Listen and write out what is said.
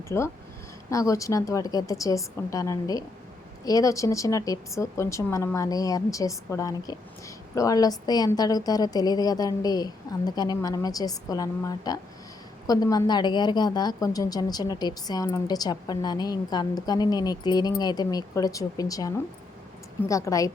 ఇంట్లో నాకు వచ్చినంత వాటికైతే చేసుకుంటానండి. ఏదో చిన్న చిన్న టిప్స్ కొంచెం మనం మనీ ఎర్న్ చేసుకోవడానికి. ఇప్పుడు వాళ్ళు వస్తే ఎంత అడుగుతారో తెలియదు కదండి, అందుకని మనమే చేసుకోవాలన్నమాట. కొంతమంది అడిగారు కదా కొంచెం చిన్న చిన్న టిప్స్ ఏమైనా ఉంటే చెప్పండి అని, ఇంకా అందుకని నేను ఈ క్లీనింగ్ అయితే మీకు కూడా చూపించాను. ఇంకా అక్కడ.